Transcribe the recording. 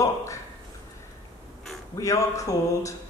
We are called